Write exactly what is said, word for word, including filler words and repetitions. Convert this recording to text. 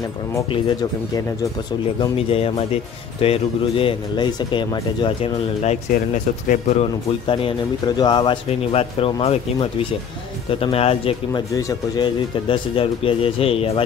પણ મોકલી દેજો, કેમ કે એને જો પશુલ્ય ગમી જાય એમાંથી તો એ રૂબરૂ જઈ અને લઈ શકે. એ માટે જો આ ચેનલને લાઇક, શેર અને સબસ્ક્રાઈબ કરવાનું ભૂલતા નહીં. અને મિત્રો, જો આ વાછડીની વાત કરવામાં આવે કિંમત વિશે, તો તમે હાલ જે કિંમત જોઈ શકો છો એ જ રીતે દસ હજાર રૂપિયા જે છે એ.